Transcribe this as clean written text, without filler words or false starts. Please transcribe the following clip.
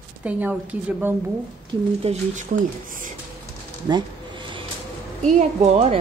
Tem a orquídea bambu, que muita gente conhece, né? E agora,